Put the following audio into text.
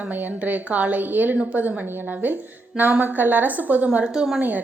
அன்று காலை 7:30 மணியளவில் நாமக்கல் அரசு பொது மருத்துவமனை.